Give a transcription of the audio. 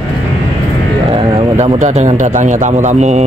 Ya, mudah-mudahan dengan datangnya tamu-tamu